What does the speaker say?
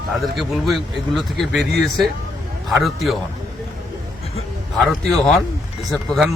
তাদেরকে বলবো এগুলো থেকে বেরিয়ে এসে ভারতীয় হন, ভারতীয় হন। দেশের প্রধান।